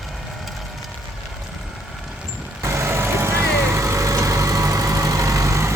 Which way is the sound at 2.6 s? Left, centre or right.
Right.